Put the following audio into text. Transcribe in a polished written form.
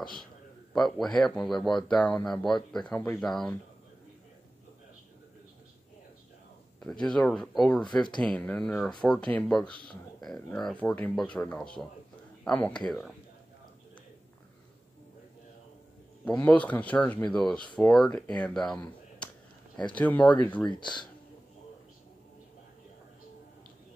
But what happened was I bought the company down to just over 15, and they're 14 bucks. They're at 14 bucks right now, so I'm okay there. What most concerns me though is Ford, and I have two mortgage REITs.